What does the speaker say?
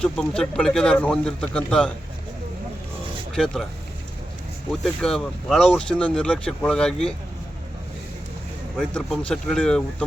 Pump set ಬಳಕೆದಾರರನ್ನು ಹೊಂದಿರತಕ್ಕಂಥ ಕ್ಷೇತ್ರ ಬಹುತೇಕ ಭಾಳ ವರ್ಷದಿಂದ ನಿರ್ಲಕ್ಷ್ಯಕ್ಕೊಳಗಾಗಿ ರೈತರ ಪಂಪ್ಸೆಟ್ಗಳಿಗೆ ಉತ್ತಮ.